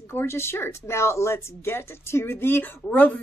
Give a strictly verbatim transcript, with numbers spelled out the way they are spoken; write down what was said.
Gorgeous shirt. Now let's get to the review.